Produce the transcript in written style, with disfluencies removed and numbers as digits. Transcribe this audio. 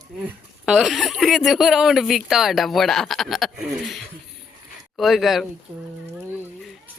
దూరం ఉండి పీక్తావట పోడా. కోయి.